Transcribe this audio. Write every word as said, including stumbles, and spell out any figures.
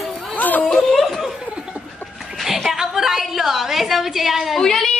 Kaya kapurahin lo. May sabi siya yan. Uy, ali.